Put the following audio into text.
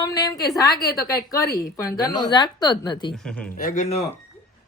અમને એમ કે જાગે તો કઈક કરી, પણ ગનુ જાગતો જ નથી. એ ગનો.